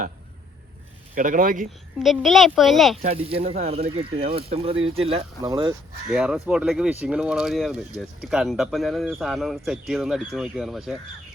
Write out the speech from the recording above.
കിടക്കണ നോക്കി. ഡെഡിലായി പോയല്ലേ? അടിക്കുന്ന സാധനത്തിന് കിട്ടി. ഞാൻ ഒട്ടും പ്രതീക്ഷിച്ചില്ല. നമ്മള് വേറെ സ്പോട്ടിലേക്ക് ഫിഷിങ്ങിന് പോണ വഴിയായിരുന്നു. ജസ്റ്റ് കണ്ടപ്പോ ഞാൻ സാധനം സെറ്റ് ചെയ്തൊന്ന് അടിച്ചു നോക്കിയതാണ്. പക്ഷെ